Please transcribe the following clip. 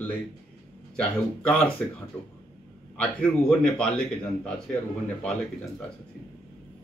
चाहे ओ कार से घटो, आखिर ओहो नेपाले के जनता छै और ओहो नेपाले के जनता छथिन।